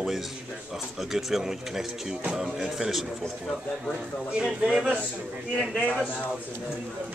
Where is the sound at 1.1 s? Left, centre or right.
Centre.